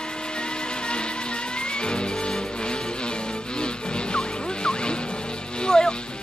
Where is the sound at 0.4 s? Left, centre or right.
Left.